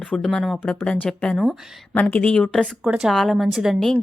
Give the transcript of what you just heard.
Food మనం అప్పుడప్పుడు అని చెప్పాను. మనకి ఇది యూట్రస్ కూడా చాలా మంచిదండి.